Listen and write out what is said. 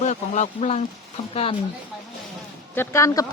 เบอร์ของเรากำลังทำการ จัดการกับ